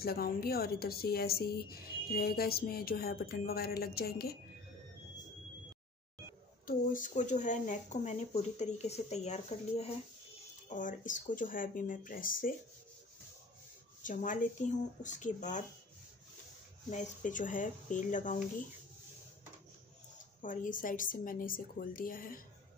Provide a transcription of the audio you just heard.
लगाऊंगी और इधर से ऐसे ही रहेगा, इसमें जो है बटन वगैरह लग जाएंगे। तो इसको जो है नेक को मैंने पूरी तरीके से तैयार कर लिया है और इसको जो है अभी मैं प्रेस से जमा लेती हूँ। उसके बाद मैं इस पे जो है बेल लगाऊंगी और ये साइड से मैंने इसे खोल दिया है।